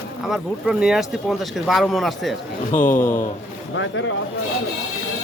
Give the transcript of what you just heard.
আমার ভুট্টো নিয়ে আসছি 50 কেজি, 12 মন আসছে আর কি। ও।